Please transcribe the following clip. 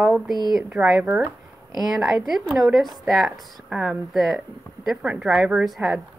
The driver, and I did notice that the different drivers had